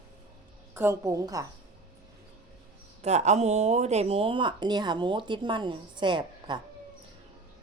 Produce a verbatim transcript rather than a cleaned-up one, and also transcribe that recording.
เครื่องปรุงค่ะ ก็เอาหมูได้หมูมานี่ค่ะหมูติดมันแซ่บค่ะ